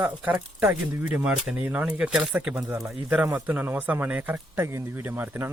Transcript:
ಕರೆಕ್ಟಾಗಿ ಒಂದು ವಿಡಿಯೋ ಮಾಡ್ತೇನೆ. ನಾನು ಈಗ ಕೆಲಸಕ್ಕೆ ಬಂದದಲ್ಲ, ಇದರ ಮತ್ತು ನನ್ನ ಹೊಸ ಮನೆ ಕರೆಕ್ಟಾಗಿ ಒಂದು ವಿಡಿಯೋ ಮಾಡ್ತೇನೆ.